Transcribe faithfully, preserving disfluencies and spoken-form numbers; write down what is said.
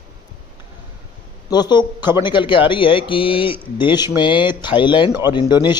दोस्तों, खबर निकल के आ रही है कि देश में थाईलैंड और इंडोनेशिया।